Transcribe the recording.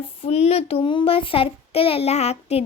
Full ತುಂಬ circle ಎಲ್ಲ ಹಾಕ್ತಿದ್ದೆ.